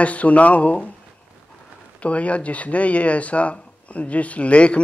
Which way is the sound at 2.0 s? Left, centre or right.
Left.